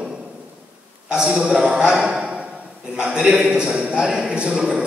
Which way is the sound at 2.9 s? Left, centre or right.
Centre.